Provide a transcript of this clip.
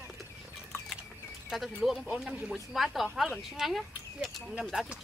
តែទៅជ្រលក់បងប្អូនញ៉ាំជាមួយស្វាយតហល់មិនឆ្ងាញ់ណាខ្ញុំមិនដែល។